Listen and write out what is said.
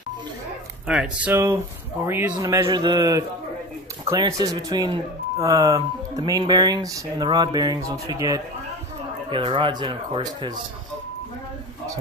Alright, so what we're using to measure the clearances between the main bearings and the rod bearings once we get the other rods in, of course, because